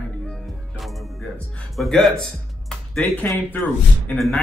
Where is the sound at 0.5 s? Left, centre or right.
Centre.